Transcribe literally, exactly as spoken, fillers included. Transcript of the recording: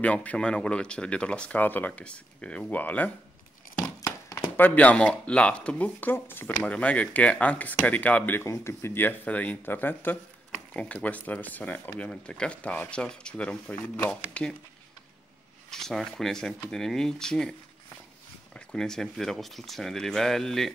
Abbiamo più o meno quello che c'era dietro la scatola, che è uguale. Poi abbiamo l'artbook Super Mario Maker, che è anche scaricabile comunque in P D F da internet. Comunque questa è la versione ovviamente cartacea. Faccio vedere un po' di blocchi. Ci sono alcuni esempi dei nemici, alcuni esempi della costruzione dei livelli.